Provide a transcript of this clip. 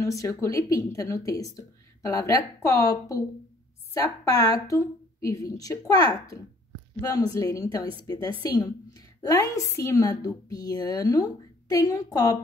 No círculo e pinta no texto. Palavra copo, sapato e 24. Vamos ler então esse pedacinho? Lá em cima do piano tem um copo.